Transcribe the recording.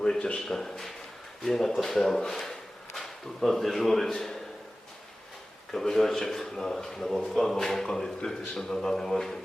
Витяжка і на котел. Тут у нас дежурить кабельочок на балкон, бо балкон відкритий ще на даний момент.